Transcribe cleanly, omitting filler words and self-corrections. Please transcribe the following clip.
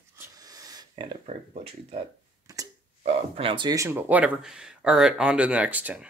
And I probably butchered that pronunciation, but whatever. Alright, on to the next tin.